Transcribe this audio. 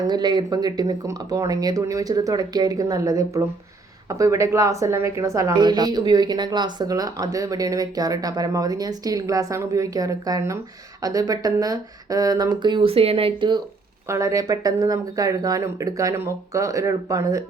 ഉണങ്ങില്ല, ഈർപ്പം കെട്ടി നിൽക്കും. അപ്പോൾ ഉണങ്ങിയ തുണി വെച്ചിട്ട് തുടയ്ക്കായിരിക്കും നല്ലത് എപ്പോഴും. അപ്പോൾ ഇവിടെ ഗ്ലാസ് എല്ലാം വെക്കുന്ന സ്ഥലമാണ്. ഡെയിലി ഉപയോഗിക്കുന്ന ഗ്ലാസ്സുകൾ അത് ഇവിടെയാണ് വെക്കാറ് കേട്ടോ. പരമാവധി ഞാൻ സ്റ്റീൽ ഗ്ലാസ്സാണ് ഉപയോഗിക്കാറ്. കാരണം അത് പെട്ടെന്ന് നമുക്ക് യൂസ് ചെയ്യാനായിട്ട് വളരെ പെട്ടെന്ന് നമുക്ക് കഴുകാനും എടുക്കാനും ഒക്കെ ഒരു എളുപ്പമാണ്.